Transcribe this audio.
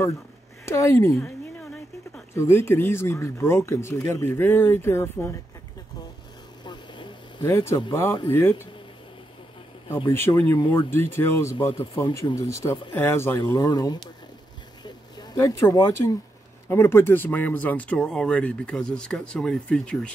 Are tiny, so they could easily be broken, so you got to be very careful. That's about it. I'll be showing you more details about the functions and stuff as I learn them. Thanks for watching. I'm going to put this in my Amazon store already because it's got so many features.